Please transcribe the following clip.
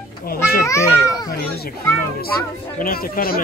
Oh, these are big, honey. These are humongous. We're gonna have to cut them.